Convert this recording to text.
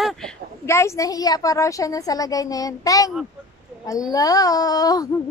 Guys, nahiya pa raw siya na sa lagay na yan. Teng! Hello!